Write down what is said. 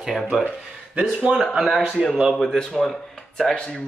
Camp. But this one, I'm actually in love with this one. It's actually